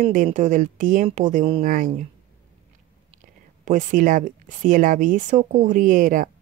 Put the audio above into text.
Dentro del tiempo de un año. Pues si el aviso ocurriera.